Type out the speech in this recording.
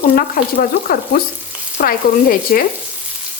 पुन्हा खालची बाजू खरपूस फ्राय करून घ्यायची आहे.